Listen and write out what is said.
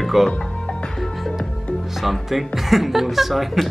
Got something, moon sign.